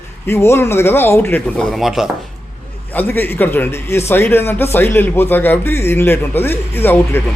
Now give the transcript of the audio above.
ఈ హోల్ ఉన్నది కదా, అవుట్లెట్ ఉంటుంది అనమాట. అందుకే ఇక్కడ చూడండి, ఈ సైడ్ ఏంటంటే సైడ్ వెళ్ళిపోతాయి కాబట్టి ఇన్లెట్ ఉంటుంది, ఇది అవుట్లెట్ ఉంటుంది.